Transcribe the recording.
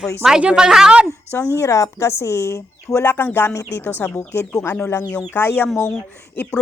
May yung panghaon. So ang hirap kasi wala kang gamit dito sa bukid, kung ano lang yung kaya mong.